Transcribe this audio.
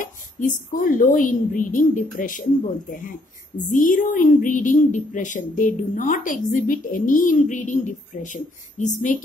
इसको लो inbreeding depression बोलते हैं। Zero inbreeding depression, they do not exhibit any inbreeding depression. इसमें।